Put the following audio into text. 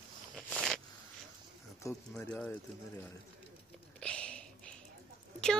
А тот ныряет и ныряет. Чё?